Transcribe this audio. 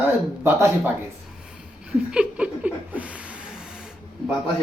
বাতাসে পাকেছে, বাতাসে।